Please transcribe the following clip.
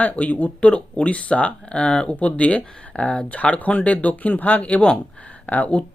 ওই উত্তর উড়িষ্যা উপর দিয়ে ঝাড়খণ্ডের দক্ষিণ ভাগ এবং